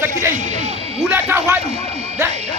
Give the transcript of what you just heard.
Saki dai, hula ta faɗi. La.